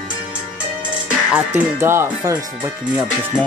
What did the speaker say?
I thank God first for waking me up this morning.